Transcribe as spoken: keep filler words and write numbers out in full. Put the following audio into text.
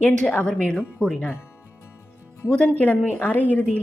என்று அவர் மேலும் கூறினார். புதன்கிழமை அரையிறுதியில்.